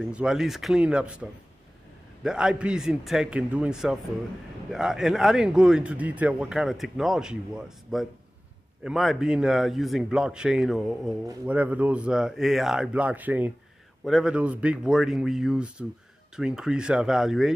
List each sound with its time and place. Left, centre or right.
0.0 s a man's voice: centre
2.2 s a man's voice: centre